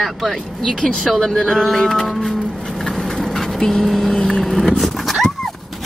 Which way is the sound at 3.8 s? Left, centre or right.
Centre.